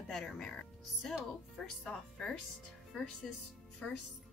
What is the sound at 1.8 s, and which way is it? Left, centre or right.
Speech, centre.